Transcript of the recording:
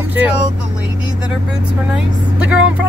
Too. Tell the lady that her boots were nice? The girl in front.